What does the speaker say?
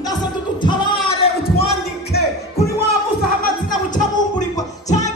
Ndasabye udutabare, utwandike kuri wa munsi aho amazina buca bumburirwa.